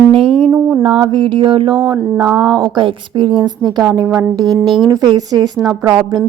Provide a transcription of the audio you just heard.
నేను నా వీడియోలో నా ఒక ఎక్స్పీరియన్స్ని కానివ్వండి, నేను ఫేస్ చేసిన ప్రాబ్లమ్స్.